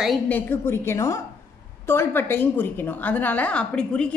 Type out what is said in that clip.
Side neck குறிக்கணும், தோள்பட்டையும் குறிக்கணும். அதனால் அப்படி குறிக்க.